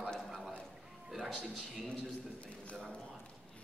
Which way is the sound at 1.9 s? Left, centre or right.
Left.